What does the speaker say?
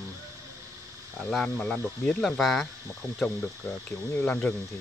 Lan mà lan đột biến, lan va mà không trồng được kiểu như lan rừng thì.